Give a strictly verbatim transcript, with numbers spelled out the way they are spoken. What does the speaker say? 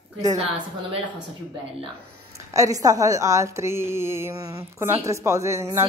Questa secondo me è la cosa più bella. Eri stata altri, mm, con Sì. altre spose in Sì.